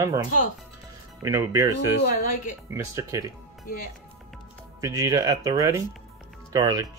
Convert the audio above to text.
Remember him. Tough. We know who Beerus is. Ooh, I like it. Mr. Kitty. Yeah. Vegeta at the ready. Garlic.